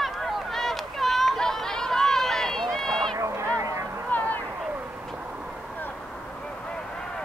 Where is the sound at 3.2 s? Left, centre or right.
Right.